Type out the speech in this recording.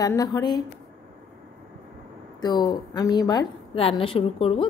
রান্নাঘরে। তো আমি এবার রান্না শুরু করব।